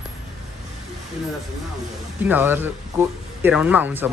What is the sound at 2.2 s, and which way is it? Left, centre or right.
Speech, centre.